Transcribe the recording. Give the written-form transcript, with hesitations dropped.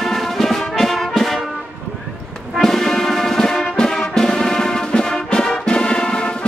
(no speech)